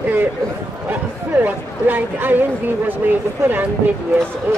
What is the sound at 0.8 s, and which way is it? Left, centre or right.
Speech, right.